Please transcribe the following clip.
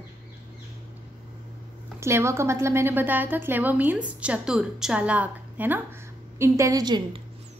Clever का मतलब मैंने बताया था, क्लेवर मीन्स चतुर, चालाक, है ना, इंटेलिजेंट।